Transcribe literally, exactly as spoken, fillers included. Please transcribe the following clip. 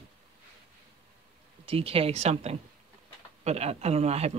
D K something. But I, I don't know, I haven't.